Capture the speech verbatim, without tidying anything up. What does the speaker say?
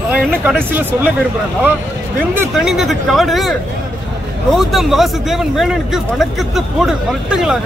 நான் என்ன கடைசியில சொல்ல விரும்புறேன்னா, வெந்து தணிந்தது காடு, கௌதம் வாசுதேவன் மேனனுக்கு வணக்கத்தை போடு. வரட்டுங்களா?